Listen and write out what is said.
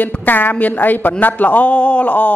នផ្កាមានអីប៉និតល្អល្អ។